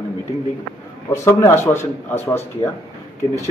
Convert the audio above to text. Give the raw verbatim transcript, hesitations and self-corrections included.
Meeting ली और सबने आश्वासन आश्वास किया कि निश्चित।